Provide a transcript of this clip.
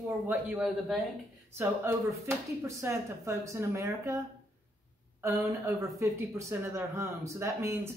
What you owe the bank. So over 50% of folks in America own over 50% of their home. So that means